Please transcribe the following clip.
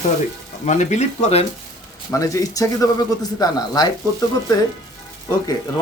Sorry, মানে believe করেন, মানে যে ইচ্ছাকৃতভাবে করতেছি তা না, লাইভ করতে করতে ওকে।